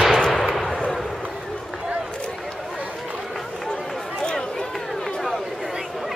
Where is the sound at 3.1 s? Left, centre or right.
Centre.